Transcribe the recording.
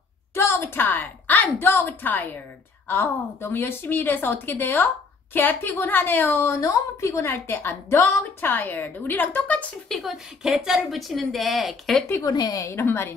Dog tired. I'm dog tired. 아, 너무 열심히 일해서 어떻게 돼요? 개 피곤하네요. 너무 피곤할 때 I'm dog tired. 우리랑 똑같이 피곤, 개자를 붙이는데 개 피곤해 이런 말이.